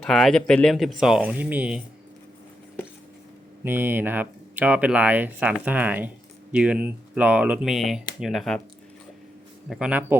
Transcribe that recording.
ท้ายจะเป็นเล่ม 12 ที่มี นี่นะครับ ก็เป็นลายสามสหายยืนรอรถเมล์อยู่นะครับ แล้วก็หน้าปก